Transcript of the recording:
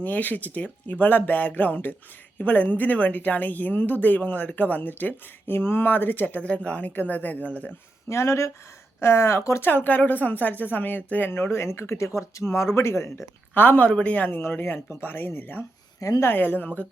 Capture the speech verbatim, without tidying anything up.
അന്വേഷിച്ചിട്ട് ഇവളെ ബാക്ക്ഗ്രൗണ്ട്, ഇവളെന്തിനു വേണ്ടിയിട്ടാണ് ഹിന്ദു ദൈവങ്ങളെടുക്ക വന്നിട്ട് ഇമ്മാതിരി ചെറ്റത്തരം കാണിക്കുന്നത് എന്നുള്ളത് ഞാനൊരു കുറച്ച് ആൾക്കാരോട് സംസാരിച്ച സമയത്ത് എന്നോട് എനിക്ക് കിട്ടിയ കുറച്ച് മറുപടികളുണ്ട്. ആ മറുപടി ഞാൻ നിങ്ങളോട് ഞാനിപ്പം പറയുന്നില്ല. എന്തായാലും നമുക്ക്.